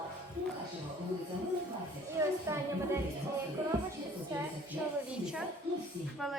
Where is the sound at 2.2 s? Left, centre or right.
Centre.